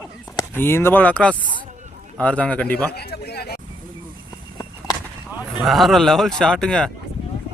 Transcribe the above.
இந்த பால் அக்ராஸ், ஆறு தாங்க கண்டிப்பாக. வேற லெவல் ஷாட்டுங்க.